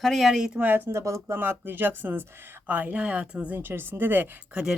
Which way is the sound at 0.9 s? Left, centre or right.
Right.